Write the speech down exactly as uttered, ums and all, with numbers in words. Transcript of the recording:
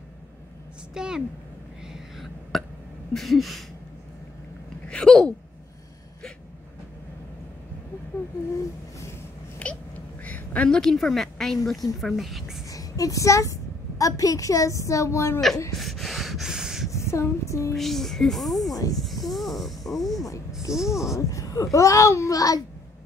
Stem. Oh! I'm looking for Ma- I'm looking for Max. It's just a picture of someone with something. Oh my god. Oh my god. Oh my.